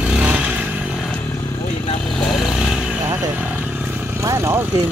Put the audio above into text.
Của Việt Nam nguyên bộ luôn. Đã thiệt. Máy nổ kim.